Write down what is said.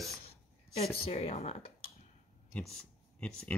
It's cereal milk. It's.